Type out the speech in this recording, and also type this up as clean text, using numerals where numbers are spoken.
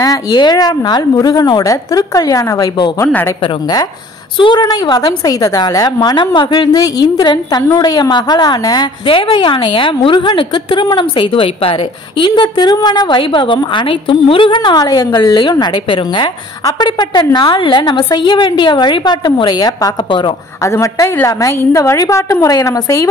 ஏழாம் நாள் முருகனோட திருக்கல்யாண வைபோகம் நடைபெறுங்க. சூரனை வதம் செய்ததால மனம் மகிழ்ந்து இந்திரன் தன்னுடைய மகளான தேவயானைய முருகனுக்கு திருமணம் செய்து வைப்பாரு. இந்த திருமண வைபவம் அனைத்தும் முருகன் ஆலயங்கள்லயும் நடைபெறுங்க. அப்படிப்பட்ட நாள்ல நம்ம செய்ய வேண்டிய வழிபாட்டு முறைய பார்க்க போறோம். அது மட்டும் இல்லாம இந்த வழிபாட்டு முறையை நம்ம செய்வ